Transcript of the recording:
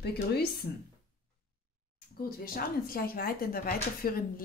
Begrüßen. Gut, wir schauen jetzt gleich weiter in der weiterführenden